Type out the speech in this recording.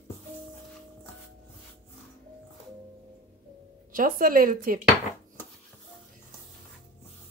Just a little tip.